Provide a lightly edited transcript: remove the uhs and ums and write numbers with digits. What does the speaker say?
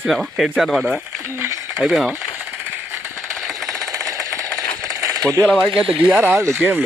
Head shot పడ్డదా? అయిపోయినావా? పొద్దుగల వాకి అయితే గియార్ ఆడు గేమ్లు.